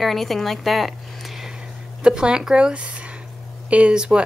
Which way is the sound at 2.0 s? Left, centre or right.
Centre.